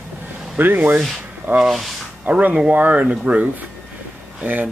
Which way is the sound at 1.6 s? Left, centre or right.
Centre.